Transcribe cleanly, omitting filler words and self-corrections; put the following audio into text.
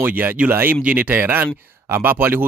1 Julai mjini Teheran ambapo.